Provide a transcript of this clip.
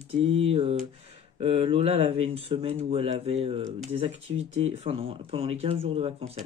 Lola, elle avait une semaine où elle avait des activités, enfin non, pendant les 15 jours de vacances, elle